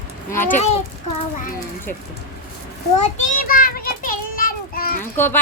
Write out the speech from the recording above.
చెప్పు. చెప్పు. కోతి బాబుకి పెళ్ళంట. ఇంకో.